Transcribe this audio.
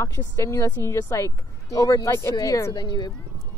Noxious stimulus and you just like over like if you're so then you.